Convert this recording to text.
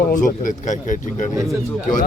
झोपलेत काही काही ठिकाणी किंवा.